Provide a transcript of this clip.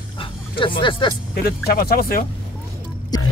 됐어, 됐어, 됐어. 잡았어요?